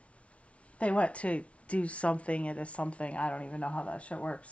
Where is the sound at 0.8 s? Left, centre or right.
Left.